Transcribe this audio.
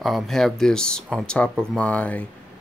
have this on top of my